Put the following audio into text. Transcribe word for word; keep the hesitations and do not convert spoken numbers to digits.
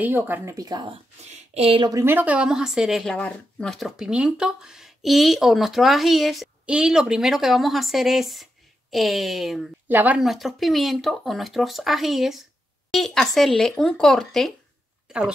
O carne picada. Eh, lo primero que vamos a hacer es lavar nuestros pimientos y o nuestros ajíes. Y lo primero que vamos a hacer es eh, lavar nuestros pimientos o nuestros ajíes y hacerle un corte a los